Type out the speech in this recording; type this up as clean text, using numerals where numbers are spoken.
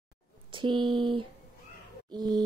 T E.